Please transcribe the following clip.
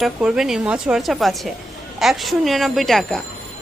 করবেন, এই মচ হোয়াটসঅ্যাপ আছে। 199 টাকা।